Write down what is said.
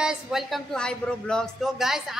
Guys, welcome to Hi Bro Vlogs. तो guys.